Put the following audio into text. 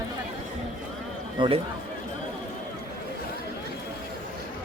ನೋಡಿ.